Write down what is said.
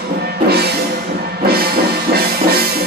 (no speech)